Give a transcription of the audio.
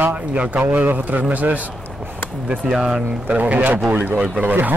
Y al cabo de 2 o 3 meses decían... Tenemos mucho público hoy, perdón.